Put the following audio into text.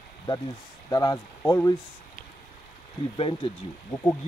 That has always prevented you.